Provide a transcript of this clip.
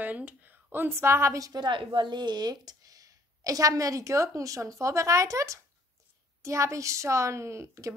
Und zwar habe ich mir da überlegt, ich habe mir die Gurken schon vorbereitet. Die habe ich schon gewaschen.